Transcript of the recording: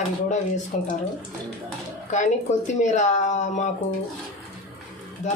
అవి కూడా వేసుకుంటారు. కానీ కొత్తిమీర మాకు.